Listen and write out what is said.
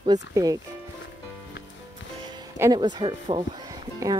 was big, and it was hurtful.